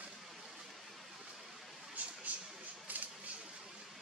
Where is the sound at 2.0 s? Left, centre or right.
Right.